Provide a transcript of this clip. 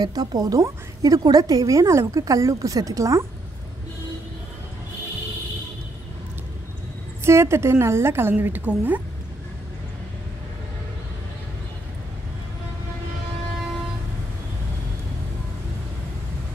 சேர்த்தா போதும். இது கூட தேவையான அளவுக்கு கல் உப்பு சேர்த்துக்கலாம். சேர்த்துட்டு நல்லா கலந்து விட்டுக்கோங்க.